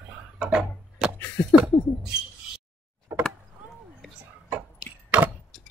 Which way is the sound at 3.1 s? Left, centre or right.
Right.